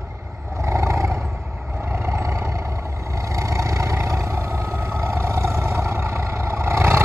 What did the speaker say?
(no speech)